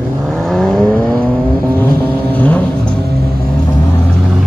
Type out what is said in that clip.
(no speech)